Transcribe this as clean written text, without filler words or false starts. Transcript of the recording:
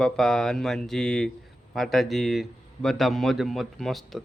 બાપા, હનુમાનજી, માતાજી બધા મોજ મોજ મસ્ત.